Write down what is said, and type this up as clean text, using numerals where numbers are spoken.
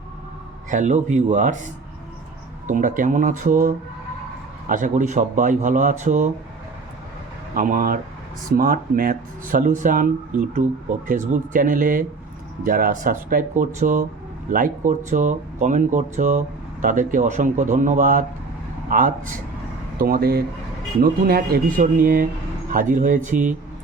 Hello viewers, তোমরা কেমন আছো? আশা করি সবাই ভালো আছো। আমার smart math solution YouTube ও ফেসবুক চ্যানেলে যারা সাবস্ক্রাইব করছো, লাইক করছো, কমেন্ট করছো, তাদেরকে অসংখ্য ধন্যবাদ। আজ তোমাদের নতুন এক এপিসোড নিয়ে হাজির হয়েছি।